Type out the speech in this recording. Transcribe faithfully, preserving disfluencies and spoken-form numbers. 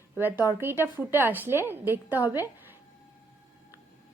এবার তরকারিটা ফুটে আসলে দেখতে হবে।